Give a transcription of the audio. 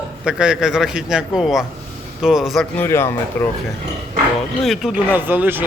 Така якась рахітнякова, то за кнурями трохи. От. Ну і тут у нас залишилось.